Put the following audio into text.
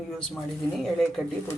Use ಮಾಡಿದ್ದೀನಿ, ಎಳೆ ಕಡ್ಡಿ.